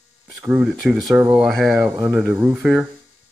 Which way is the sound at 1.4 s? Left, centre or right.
Centre.